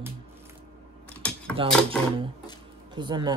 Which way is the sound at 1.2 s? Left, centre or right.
Centre.